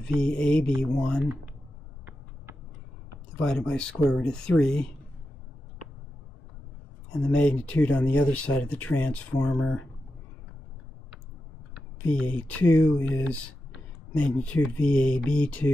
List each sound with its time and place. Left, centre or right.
0.2 s speech: centre
3.3 s speech: centre
7.1 s speech: centre
9.6 s speech: centre
12.1 s speech: left
14.1 s speech: left